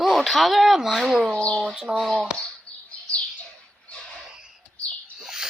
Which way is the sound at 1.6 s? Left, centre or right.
Centre.